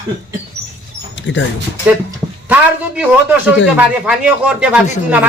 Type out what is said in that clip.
কিতা অইলো? তে তার যদি হদশ হইতে পারে, পানিও কর দে ভাবি, তুই নামাজ।